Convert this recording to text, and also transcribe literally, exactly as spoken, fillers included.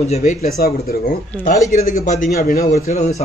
கொஞ்சம் வெயிட்லெஸ்ஸாக கொடுத்துருக்கோம். தாளிக்கிறதுக்கு பார்த்தீங்க அப்படின்னா ஒரு சிலர் வந்து.